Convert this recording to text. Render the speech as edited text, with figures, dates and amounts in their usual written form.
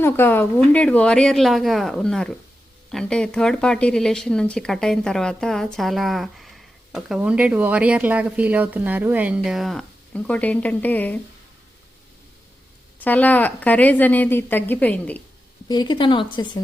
ఒక wounded warrior లాగా ఉన్నారు. అంటే third party relation నుంచి కట్ అయిన తర్వాత చాలా ఒక వూండెడ్ వారియర్ లాగా ఫీల్ అవుతున్నారు. అండ్ ఇంకోటి ఏంటంటే చాలా కరేజ్ అనేది తగ్గిపోయింది, పిరికితనం వచ్చేసింది.